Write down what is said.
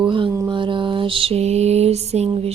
Hang Maharaj Sher Singh.